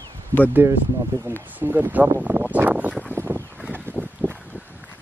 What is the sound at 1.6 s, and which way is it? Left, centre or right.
Speech, right.